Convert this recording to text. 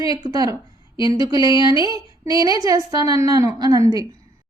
ఎక్కుతారు, ఎందుకులే అని నేనే చేస్తానన్నాను అనంది.